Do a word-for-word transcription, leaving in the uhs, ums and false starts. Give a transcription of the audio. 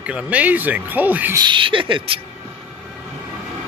Amazing. Holy shit.